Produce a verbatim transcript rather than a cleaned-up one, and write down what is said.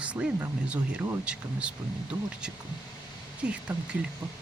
Рослинами, з огірочками, з помідорчиком. Їх там кілька.